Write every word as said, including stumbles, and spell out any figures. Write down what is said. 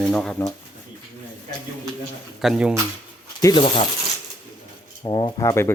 นี่เนาะครับเนาะ กันยุง กันยุงติดหรือเปล่าครับ อ๋อพาไปเบิ่ง